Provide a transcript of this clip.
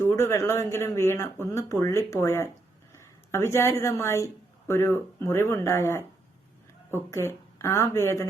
ചൂടുവെള്ളമെങ്കിലും വീണ് ഒന്ന് പൊള്ളിപ്പോയാൽ, അവിചാരിതമായി ഒരു മുറിവുണ്ടായാൽ ഒക്കെ ആ വേദന.